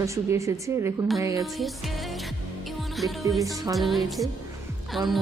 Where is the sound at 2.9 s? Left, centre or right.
Centre.